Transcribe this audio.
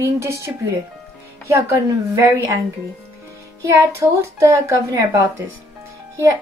Being distributed. He had gotten very angry. He had told the governor about this.